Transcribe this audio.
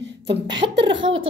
فحتى الرخاوة.